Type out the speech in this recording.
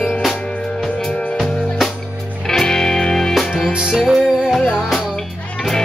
Don't sell out.